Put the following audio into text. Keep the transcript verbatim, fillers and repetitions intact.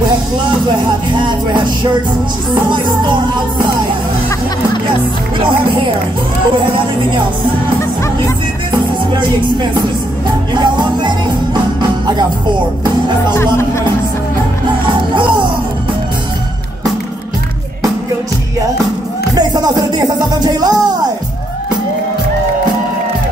We have gloves, we have hats, we have shirts. My store outside. Yes, we don't have hair, but we have everything else. You see, this is very expensive. You got one, lady? I got four. That's a lot of money. Come on! Go Chia. Make some noise for the D S S F M J Live!